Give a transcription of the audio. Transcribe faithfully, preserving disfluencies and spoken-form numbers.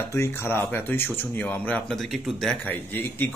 এতই খারাপ, এতই শোচনীয়, আমরা আপনাদেরকে একটু দেখাই যে একটি।